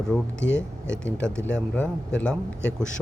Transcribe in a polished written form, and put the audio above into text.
Root দিয়ে এই তিনটা দিলে আমরা পেলাম 2100।